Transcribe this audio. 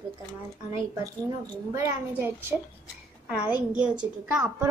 இருக்க மாதிரி. ஆனால் இப்போ பார்த்தீங்கன்னா ரொம்ப டேமேஜ் ஆகிடுச்சு. அதனால் இங்கேயே வச்சுட்ருக்கேன். அப்புறம்.